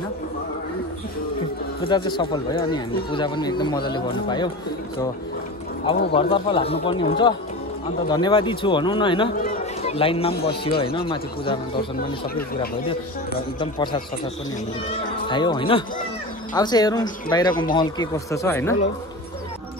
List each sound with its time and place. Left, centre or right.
1.8 s speech: centre
6.1 s speech: centre
8.1 s speech: centre
13.6 s speech: centre
15.2 s speech: centre